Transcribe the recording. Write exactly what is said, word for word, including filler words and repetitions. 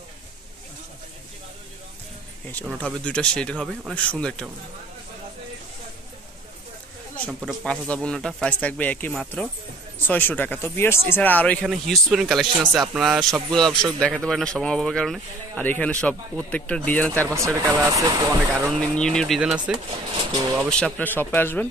এই ওড়নাটা হবে দুইটা শেডের হবে, অনেক সুন্দর একটা ওড়না, সম্পূর্ণ পাঁচ হাজার ওড়নাটা। প্রাইস থাকবে একই মাত্র ছয়শো টাকা। তো ভিউয়ার্স, এছাড়া আরও এখানে হিউজ পরিমাণ কালেকশন আছে, আপনারা সবগুলো অবশ্য দেখাতে পারেন না সময় অভাবের কারণে। আর এখানে সব প্রত্যেকটা ডিজাইনে চার পাঁচটা কালার আছে, তো অনেক আরও new new design আছে। তো অবশ্যই আপনারা শপে আসবেন।